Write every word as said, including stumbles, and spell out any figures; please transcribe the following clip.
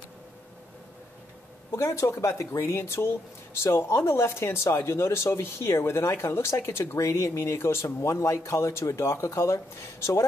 We're gonna talk about the gradient tool. So on the left-hand side, you'll notice over here with an icon, it looks like it's a gradient, meaning it goes from one light color to a darker color. So what